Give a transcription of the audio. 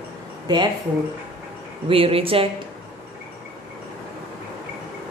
Therefore, we reject.